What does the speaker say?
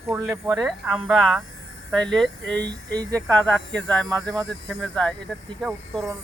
করলে পরে আমরা তাইলে এই যে কাজ আটকে যায়, মাঝে মাঝে থেমে যায়, এটার থেকে উত্তরণ।